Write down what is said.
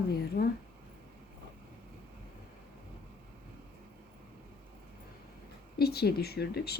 Alıyorum. 2'ye düşürdük.